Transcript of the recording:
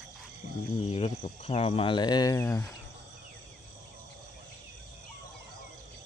นี่รถกับข้าวมาแล้ว